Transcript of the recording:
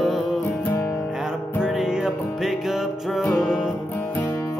Learn how to pretty up a pickup truck.